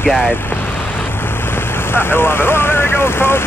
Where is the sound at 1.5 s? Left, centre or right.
Left.